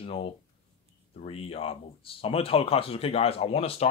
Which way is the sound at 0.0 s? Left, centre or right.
Left.